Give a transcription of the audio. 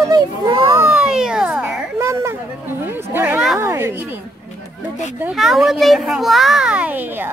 They fly? Mama. Yes, they're alive. Look at that. How would they fly?